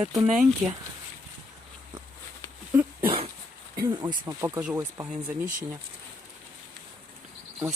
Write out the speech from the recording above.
Тоненьке. Ось вам покажу, ось пагін заміщення. Ось.